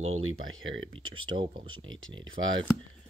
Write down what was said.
Lowly by Harriet Beecher Stowe, published in 1885.